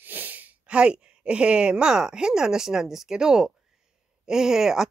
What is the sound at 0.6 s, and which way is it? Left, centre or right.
A woman's voice, right.